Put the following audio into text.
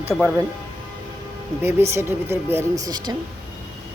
পারবেন। বেবি সেটের ভিতরে বেয়ারিং সিস্টেম।